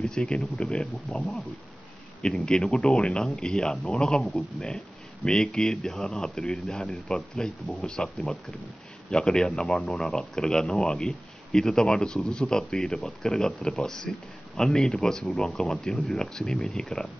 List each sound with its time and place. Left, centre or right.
0.0 s speech: centre
2.2 s speech: centre
4.2 s speech: centre